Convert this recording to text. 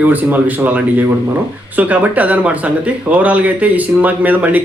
సినిమాల విషయంలో అలాంటివి చేయకూడదు మనం. సో కాబట్టి అదనమాట సంగతి. ఓవరాల్గా అయితే ఈ సినిమా మీద మళ్ళీ